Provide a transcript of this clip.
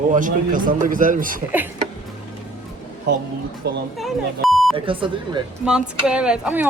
O aşkım kasan da güzelmiş. Havluluk falan. E kasa değil mi? Mantıklı evet ama.